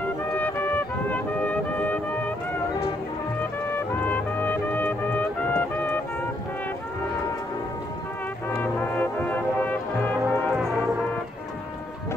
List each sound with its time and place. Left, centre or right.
0.3 s music: left
3.7 s music: left
8.5 s music: left